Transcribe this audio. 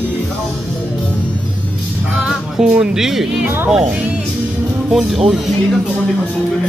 Hundi. Hundi.